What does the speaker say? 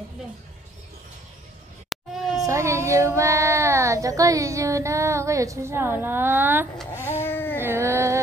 Sao gì dư mà, cho có gì dư nữa, có gì chứ sao lo. Ừ.